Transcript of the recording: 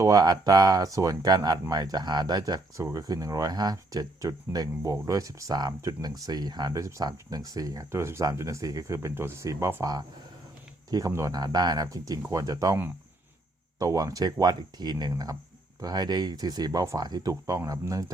ตัวอัตราส่วนการอัดใหม่จะหาได้จากสูตรก็คือ 157.1 บวกด้วย 13.14 หารด้วย 13.14 ครับตัว 13.14 ก็คือเป็นตัว cc เบ้าฝา ที่คำนวณหาได้นะครับ จริงๆ ควรจะต้อง ตวงเช็ควัดอีกทีหนึ่งนะครับ เพื่อให้ได้ cc เบ้าฝาที่ถูกต้องนะครับ เนื่อง